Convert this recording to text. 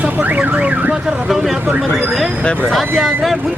ಕಷ್ಟಪಟ್ಟು ಒಂದು ವಿಮೋಚನ ರಥವನ್ನು ಎಳ್ಕೊಂಡು ಬಂದಿದೆ. ಸಾಧ್ಯ ಆದರೆ.